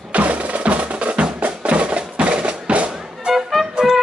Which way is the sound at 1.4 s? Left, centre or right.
Right.